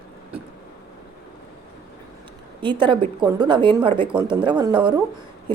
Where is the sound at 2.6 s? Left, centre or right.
Centre.